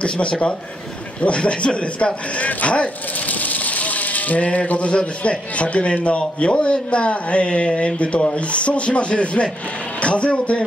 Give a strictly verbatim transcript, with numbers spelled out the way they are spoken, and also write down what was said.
しましたか？大丈夫ですか？はい。えー、今年はですね、昨年の妖艶な、えー、演舞とは一層しましてですね、風をテーマ